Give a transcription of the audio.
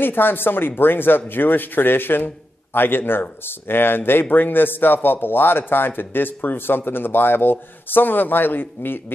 Anytime somebody brings up Jewish tradition, I get nervous. And they bring this stuff up a lot of time to disprove something in the Bible. Some of it might be